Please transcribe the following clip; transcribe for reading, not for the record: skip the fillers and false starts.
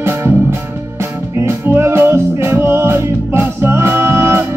Y pueblos que voy pasando.